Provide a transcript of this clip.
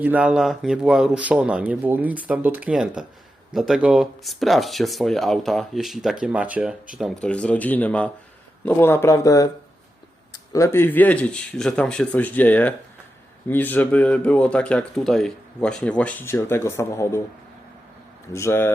Oryginalna, nie była ruszona, nie było nic tam dotknięte. Dlatego sprawdźcie swoje auta, jeśli takie macie, czy tam ktoś z rodziny ma, no bo naprawdę lepiej wiedzieć, że tam się coś dzieje, niż żeby było tak jak tutaj właśnie właściciel tego samochodu, że